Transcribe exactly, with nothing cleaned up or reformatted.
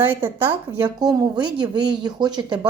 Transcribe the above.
Дайте так, в якому виді ви її хочете бачити.